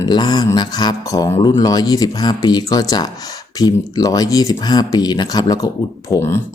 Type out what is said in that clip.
ล่างนะครับของรุ่น 125 ปีก็จะพิมพ์ 125 ปีนะครับ แล้วก็อุดผง